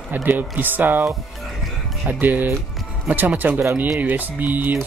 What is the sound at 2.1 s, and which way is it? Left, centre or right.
Speech, right.